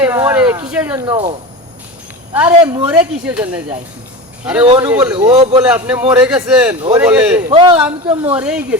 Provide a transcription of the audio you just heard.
মরে কিসের জন্য? আরে মরে কিসের জন্য যাই? আরে ও বলে আপনি মরে গেছেন, ও বলে। ও, আমি তো মরেই গেছি।